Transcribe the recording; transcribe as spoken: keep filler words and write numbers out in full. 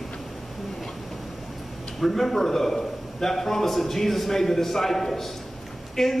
Remember, though, that promise that Jesus made the disciples. In